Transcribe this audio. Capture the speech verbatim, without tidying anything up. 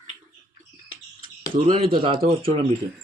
ചൂട് വേണ്ടിട്ടോ താത്ത കുറച്ചുകൂടെ വേണ്ടിയിട്ട്.